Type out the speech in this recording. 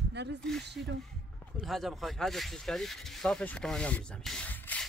نریزیم شیرو. کل هر جا بخوای، هر جا چیز کردی صافش تا من میریزمش.